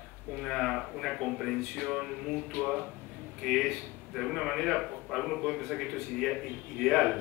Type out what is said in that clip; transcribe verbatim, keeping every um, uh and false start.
Una, una comprensión mutua que es, de alguna manera, algunos pueden pensar que esto es ideal.